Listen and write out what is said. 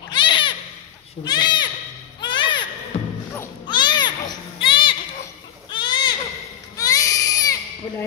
شروع۔